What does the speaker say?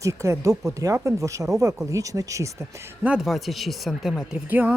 Стійке до подряпин, двошарове, екологічно чисте. На 26 см.